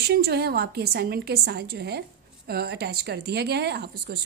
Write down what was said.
जो है वो आपकी असाइनमेंट के साथ जो है अटैच कर दिया गया है, आप उसको।